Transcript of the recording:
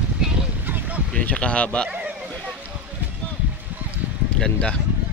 Yan siya kahaba. Ganda.